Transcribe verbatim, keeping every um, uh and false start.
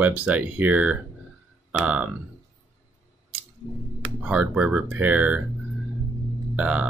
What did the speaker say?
Website here, um, hardware repair. Um,